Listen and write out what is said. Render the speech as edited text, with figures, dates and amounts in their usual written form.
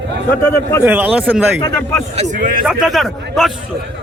7500। ভালো আছেন ভাই? 7500, 7500।